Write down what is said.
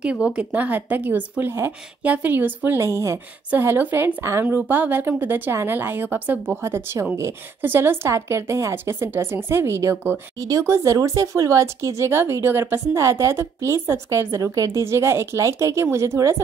कि वो कितना हद तक यूज़फुल है या फिर यूज़फुल नहीं है। So hello friends, I am Rupa, welcome to the channel. I hope आप सब बहुत अच्छे होंगे। तो चलो स्टार्ट करते हैं आज के इस इंटरेस्टिंग से वीडियो को। वीडियो को ज़रूर से फुल वॉच कीजिएगा। वीडियो अगर पसंद आता है तो प्लीज़ सब्सक्राइब ज़रूर कर दीजिएगा। एक लाइक करके मुझे थोड़ा सा